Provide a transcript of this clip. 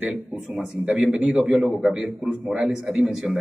Del Usumacinta. Bienvenido, biólogo Gabriel Cruz Morales, a Dimensión.